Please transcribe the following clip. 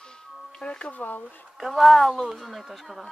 Olha cavalos. Cavalos! Onde é que estão os cavalos?